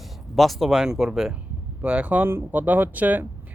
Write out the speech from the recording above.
বাস্তবায়ন করবে। তো এখন কথা হচ্ছে,